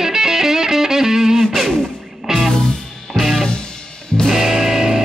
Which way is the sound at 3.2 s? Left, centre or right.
Centre.